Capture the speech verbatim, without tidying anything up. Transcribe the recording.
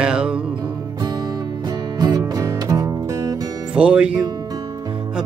For you, a